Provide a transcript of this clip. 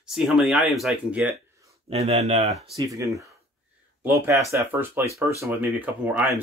See how many items I can get, and then see if you can blow past that first place person with maybe a couple more items.